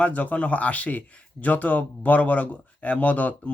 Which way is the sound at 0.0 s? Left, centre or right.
Left.